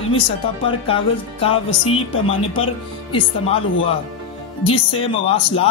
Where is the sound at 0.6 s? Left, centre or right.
Centre.